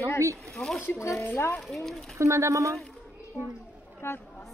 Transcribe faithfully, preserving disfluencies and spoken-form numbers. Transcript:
Oui. Maman, je suis prête. Là, une. Faut demander à maman. Quatre.